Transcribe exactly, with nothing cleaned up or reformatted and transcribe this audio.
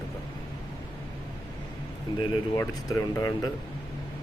എന്റെ കയ്യിൽ ഒരുപാട് ചിത്രം ഉണ്ടാണ്ട്.